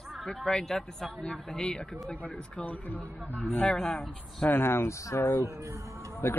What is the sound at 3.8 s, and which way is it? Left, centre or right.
Speech, centre.